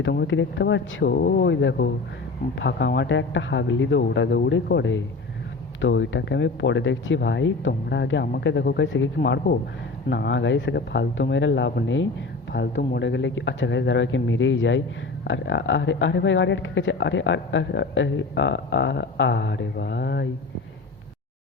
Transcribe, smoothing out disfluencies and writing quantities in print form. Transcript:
তোমরা কি দেখতে পাচ্ছ? ওই দেখো, ফাঁকা মাঠে একটা হাগলি দৌড়াদৌড়ি করে। তো ওইটাকে আমি পরে দেখছি ভাই, তোমরা আগে আমাকে দেখো গাইস। একে কি মারবো? না গাইস, একে ফালতু মেরে লাভ নেই, ফালতু মরে গেলে কি। আচ্ছা গাইস দাঁড়াও, একে মেরেই যাই। আরে আরে আরে ভাই, গাড়ি আটকে গেছে। আরে আরে আরে আরে ভাই।